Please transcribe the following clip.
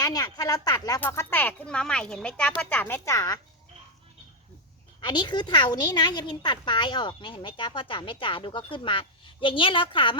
เนี่ยถ้าเราตัดแล้วพอเขาแตกขึ้นมาใหม่เห็นไหมจ้าพ่อจ๋าแม่จ๋า อันนี้คือเถานี้นะยายพินตัดปลายออกเนี่ยเห็นไหมจ้าพ่อจ๋าแม่จ๋าดูก็ขึ้นมา อย่างเงี้ยแล้วขา